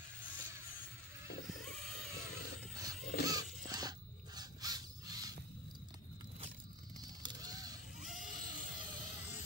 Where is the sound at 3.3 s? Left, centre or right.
Centre.